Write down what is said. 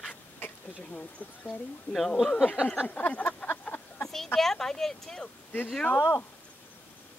Because your hands get sweaty? No. See, Deb, I did it too. Did you? Oh.